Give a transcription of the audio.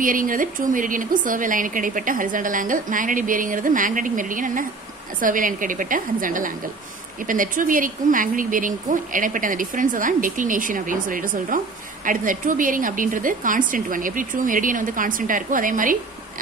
பியரிங்கிறது true மெரிடியனுக்கும் survey லைனுக்கு இடைப்பட்ட horizontal angle. Magnetic பியரிங்கிறது magnetic meridian and survey லைனுக்கு இடைப்பட்ட ஹரிசாண்டல் ஆங்கிள். இப்போ இந்த ட்ரூ பியரிங்க்கும் மேக்னெட்டிக் பியரிங்க்கும் இடைப்பட்ட அந்த டிஃபரன்ஸை தான் டெக்ளினேஷன் அப்படின்னு சொல்லிட்டு சொல்கிறோம். அடுத்து இந்த ட்ரூ பியரிங் அப்படின்றது கான்ஸ்டன்ட் ஒன். எப்படி ட்ரூ மெரிடியன் வந்து கான்ஸ்டன்ட்டாக இருக்கும், அதே மாதிரி.